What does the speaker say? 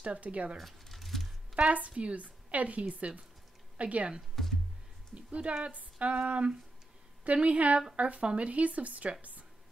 Stuff together. Fast Fuse adhesive. Again, glue dots. Then we have our foam adhesive strips.